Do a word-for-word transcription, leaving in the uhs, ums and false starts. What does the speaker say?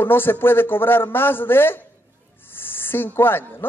No se puede cobrar más de cinco años, ¿no?